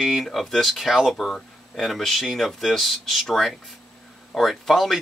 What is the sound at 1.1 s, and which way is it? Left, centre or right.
Speech, centre.